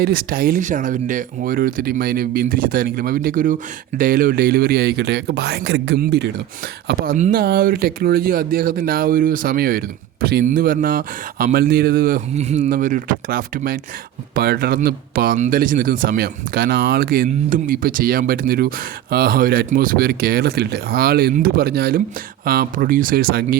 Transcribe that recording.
സ്റ്റൈലിഷാണ് അവന്റെ ഓരോരുത്തരുടെയും അതിനെ ഇന്ദ്രജിത്താണെങ്കിലും അവന്റെയൊക്കെ ഒരു ഡയലോഗ് ഡെലിവറി ആയിക്കോട്ടെ ഒക്കെ ഭയങ്കര ഗംഭീരമായിരുന്നു. അപ്പോൾ അന്ന് ആ ഒരു ടെക്നോളജി അദ്ദേഹത്തിന്റെ ആ ഒരു സമയമായിരുന്നു. പക്ഷേ ഇന്ന് പറഞ്ഞാൽ അമൽ നീരദ് എന്ന ഒരു ക്രാഫ്റ്റ് മാൻ പടർന്ന് പന്തലിച്ച് നിൽക്കുന്ന സമയം. കാരണം ആൾക്ക് എന്തും ഇപ്പോൾ ചെയ്യാൻ പറ്റുന്നൊരു ഒരു അറ്റ്മോസ്ഫിയർ കേരളത്തിലുണ്ട്. ആൾ എന്ത് പറഞ്ഞാലും പ്രൊഡ്യൂസേഴ്സ്.